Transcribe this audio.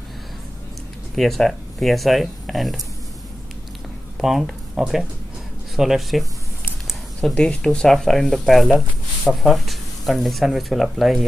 PSI and pound. Okay, so let's see. So these two shafts are in the parallel. The first condition which will apply here.